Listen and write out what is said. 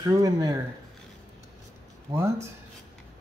Screw in there. What?